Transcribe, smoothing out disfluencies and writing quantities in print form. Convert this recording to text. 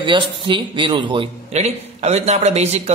વ્યસ્તથી વિરુદ્ધ હોય. રેડી? આવી રીતના આપણે બેઝિક.